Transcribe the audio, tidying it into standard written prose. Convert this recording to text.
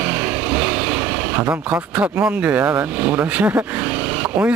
Adam kask takmam diyor ya, ben uğraş. O yüzden.